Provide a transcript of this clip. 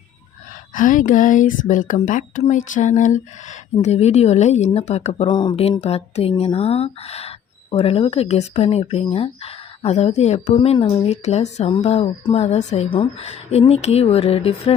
Hi guys, welcome back to my channel. இந்த வீடியோவில் என்ன பார்க்க போகிறோம் அப்படின்னு பார்த்தீங்கன்னா, ஓரளவுக்கு கெஸ் பண்ணியிருப்பீங்க. அதாவது எப்போவுமே நம்ம வீட்டில் சம்பா உப்புமா தான் செய்வோம். இன்றைக்கி ஒரு டிஃப்ரெண்ட்.